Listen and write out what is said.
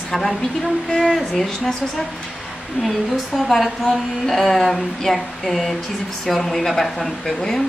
خبر بگیرم که زیرش نسوزه. دوستا، براتون یک چیز بسیار مهمه براتون بگویم.